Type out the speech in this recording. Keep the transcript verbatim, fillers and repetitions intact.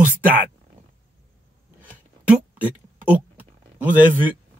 Au stade. Tout, vous avez vu.